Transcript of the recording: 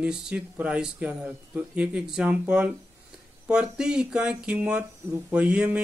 निश्चित प्राइस के आधार पर। तो एक एग्जाम्पल, प्रति इकाई कीमत रुपये में।